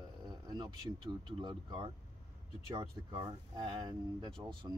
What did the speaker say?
an option to load the car, to charge the car, and that's also